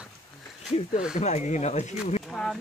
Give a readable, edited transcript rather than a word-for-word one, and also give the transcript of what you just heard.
Itu lagi ngina.